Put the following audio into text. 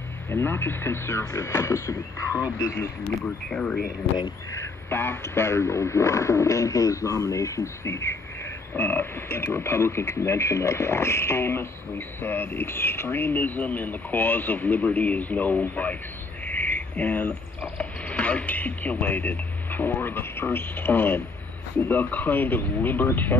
And not just conservative, but the sort of pro-business libertarian wing backed Barry Goldwater, who in his nomination speech at the Republican convention famously said, "Extremism in the cause of liberty is no vice," and articulated for the first time the kind of libertarian